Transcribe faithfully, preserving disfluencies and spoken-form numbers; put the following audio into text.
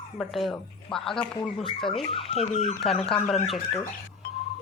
But బాగా పూలు పూస్తుంది. ఇది కనకాంబరం చెట్టు.